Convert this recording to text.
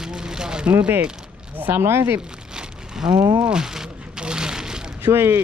มือเบรก350โอ้ ช่วย